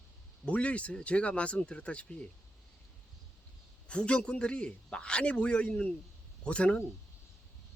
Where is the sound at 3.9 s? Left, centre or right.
Centre.